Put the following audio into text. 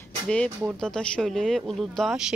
Ve burada da şöyle Uludağ.